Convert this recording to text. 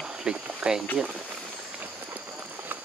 លិចកែងទៀត។